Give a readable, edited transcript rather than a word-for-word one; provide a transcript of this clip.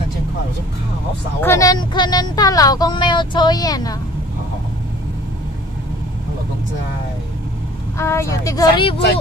3000块，我说靠，好少哦。可能她老公没有抽烟呢。好好好，她老公在啊，有3000。